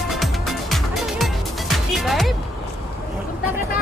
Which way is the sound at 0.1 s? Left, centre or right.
Centre.